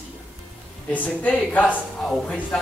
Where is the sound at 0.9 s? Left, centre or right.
Left.